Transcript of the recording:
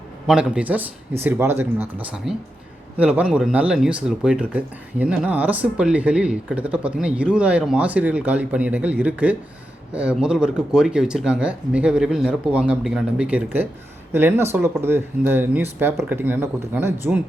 வணக்கம் டீச்சர்ஸ், இது ஸ்ரீ பாலாஜி கந்தசாமி. இதில் பாருங்கள், ஒரு நல்ல நியூஸ் இதில் போயிட்டுருக்கு. என்னென்னா, அரசு பள்ளிகளில் கிட்டத்தட்ட பார்த்திங்கன்னா 20,000 ஆசிரியர்கள் காலி பணியிடங்கள் இருக்குது. முதல்வருக்கு கோரிக்கை வச்சுருக்காங்க. மிக விரைவில் நிரப்புவாங்க அப்படிங்கிற நம்பிக்கை இருக்குது. இதில் என்ன சொல்லப்படுது, இந்த நியூஸ் பேப்பர் கட்டிங்கில் என்ன கொடுத்துருக்காங்கன்னா, ஜூன்